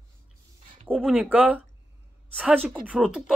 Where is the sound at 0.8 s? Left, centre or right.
Centre.